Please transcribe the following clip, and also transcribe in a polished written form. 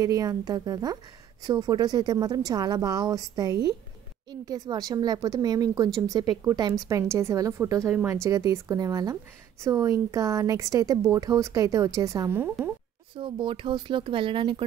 Area అంతా కదా. So photos అయితే మాత్రం చాలా బాగా వస్తాయి. ఇన్ కేస్ వర్షం లేకపోతే మేము ఇంకొంచెం సేపు ఎక్కువ టైం స్పెండ్ చేసేవాళ్ళం, ఫొటోస్ అవి మంచిగా తీసుకునే వాళ్ళం. సో ఇంకా నెక్స్ట్ అయితే బోట్ హౌస్కి అయితే వచ్చేసాము. సో బోట్ హౌస్లోకి వెళ్ళడానికి కూడా.